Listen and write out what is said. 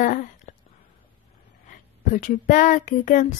Put your back against.